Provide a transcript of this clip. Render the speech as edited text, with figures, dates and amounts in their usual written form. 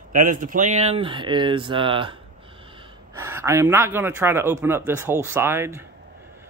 That is the plan. Is I am not going to try to open up this whole side.